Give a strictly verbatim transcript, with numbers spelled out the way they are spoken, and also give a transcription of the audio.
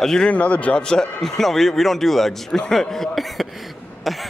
Are you doing another drop set? No, we, we don't do legs.